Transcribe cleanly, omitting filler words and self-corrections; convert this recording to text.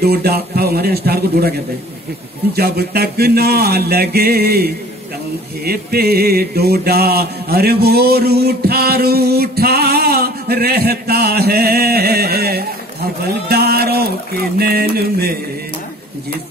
डोडा, अब हमारे स्टार को डोडा कहते हैं। जब तक ना लगे कंधे पे डोडा, अरे वो रूठा रूठा रहता है हवलदारों के नैन में जिस।